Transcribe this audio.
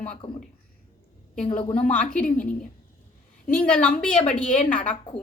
குணமாக்க முடியும். எங்களை குணமாக்கிடுவீங்க. நீங்கள் நம்பியபடியே நடக்கும்.